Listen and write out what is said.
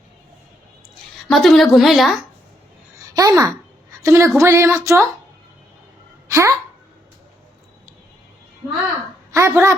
মা তুমি না ঘুমাইলা? হ্যাঁ মা, তুমি না ঘুমাইলে মাত্র? হ্যাঁ। মা। হ্যাঁ, পড়া।